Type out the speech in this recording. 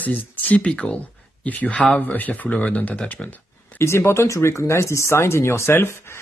Is typical if you have a fearful avoidant attachment. It's important to recognize these signs in yourself.